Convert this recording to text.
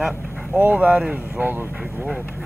All that is all those big laurel trees.